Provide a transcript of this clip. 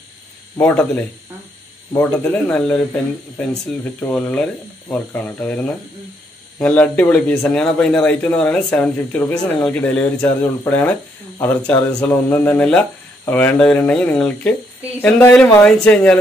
ബോട്ടത്തിൽ നല്ലൊരു pencil fit പോലുള്ളൊരു വർക്കാണ് കേട്ടോ വരുന്നത്. നല്ല അടിപൊളി പീസ് തന്നെയാണ്. അപ്പോൾ ഇതിന്റെ റേറ്റ് എന്ന് പറയുന്നത് 750 റുപ്പീസ്. നിങ്ങൾക്ക് ഡെലിവറി ചാർജ് ഉൾപ്പെടെയാണ്. അതർ ചാർജസുകളൊന്നും തന്നെ ഇല്ല. വേണ്ടവരുണ്ടെങ്കിൽ നിങ്ങൾക്ക് എന്തായാലും വാങ്ങിച്ചു കഴിഞ്ഞാൽ.